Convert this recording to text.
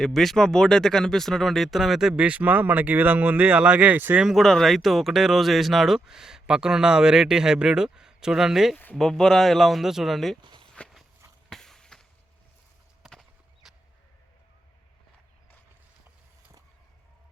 ఈ భీష్మ బోర్డు అయితే కనిపిస్తున్నటువంటి విత్తనం అయితే భీష్మ మనకి ఈ విధంగా ఉంది. అలాగే సేమ్ కూడా రైతు ఒకటే రోజు వేసినాడు. పక్కనున్న వెరైటీ హైబ్రిడ్ చూడండి, బొబ్బర ఎలా ఉందో చూడండి.